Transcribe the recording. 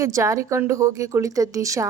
ಜಾರಿಕೊಂಡು ಹೋಗಿ ಕುಳಿತ ದಿಶಾ.